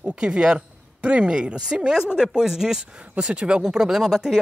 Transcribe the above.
o que vier primeiro. Se mesmo depois disso você tiver algum problema, a bateria